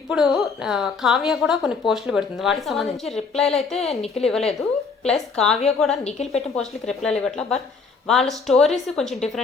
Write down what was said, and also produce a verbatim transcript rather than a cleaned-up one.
ఇప్పుడు ఆ, కావ్య కూడా కొన్ని పోస్టులు పెడుతుంది. వాటికి సంబంధించి రిప్లైలు అయితే నిఖిల్ ఇవ్వలేదు. ప్లస్ కావ్య కూడా నిఖిల్ పెట్టిన పోస్టులకి రిప్లైలు ఇవ్వట్లా. బట్ వాళ్ళ స్టోరీస్ కొంచెం డిఫరెంట్.